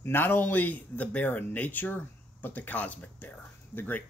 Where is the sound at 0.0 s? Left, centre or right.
Left.